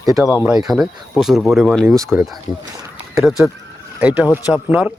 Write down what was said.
এটাও আমরা এখানে প্রচুর পরিমাণ ইউজ করে থাকি। এটা হচ্ছে আপনার।